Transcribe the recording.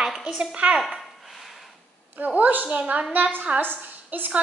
Is a park. The old name of that house is called.